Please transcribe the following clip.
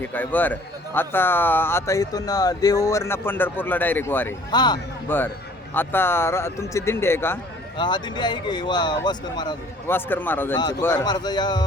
ठीक आहे, बर. आता आता इथून देहूवरनं पंढरपूरला डायरेक्ट वारी. हा. बर, आता तुमची दिंडी आहे का? हा, दिंडी आहे की वास्कर महाराज. वास्कर महाराजांची. बर. महाराज या.